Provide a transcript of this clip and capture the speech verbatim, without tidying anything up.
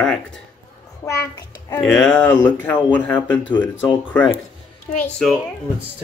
Cracked. Cracked. Um, Yeah, look how what happened to it. It's all cracked. So Right here. Let's